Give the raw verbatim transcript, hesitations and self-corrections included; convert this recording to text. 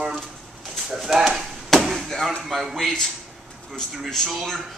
Arm, step back, down, and my weight goes through his shoulder.